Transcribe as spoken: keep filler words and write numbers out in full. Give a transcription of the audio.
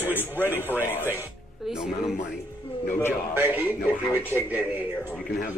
It's ready for anything. No amount of money, no job, no Maggie, if you would house. Take Danny in your arms. You can have.